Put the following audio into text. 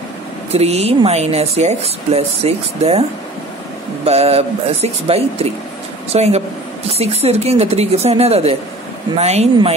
3 minus x plus 6 the 6 by 3. So இங்கே 6 இருக்கு, இங்கே 3 இருக்கு. ஸோ என்னது அது? 9.